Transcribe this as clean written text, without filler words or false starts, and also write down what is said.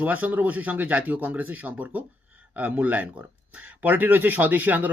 সুভাষচন্দ্র বসুর সঙ্গে জাতীয় কংগ্রেসের সম্পর্ক মূল্যায়ন করো। পরেরটি রয়েছে স্বদেশী আন্দোলন।